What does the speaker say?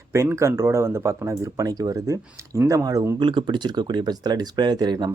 பெண் கன்றோட வந்து பார்த்தோம்னா விற்பனைக்கு வருது. இந்த மாடு உங்களுக்கு பிடிச்சிருக்கக்கூடிய பட்சத்தில் டிஸ்பிளேல தெரியுற.